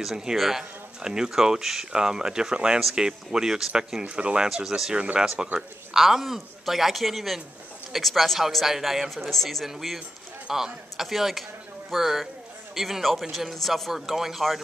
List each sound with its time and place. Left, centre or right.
0.0 s speech: centre
1.0 s speech: centre
4.0 s speech: right
4.6 s speech: centre
4.9 s speech: right
5.2 s speech: centre
9.7 s speech: centre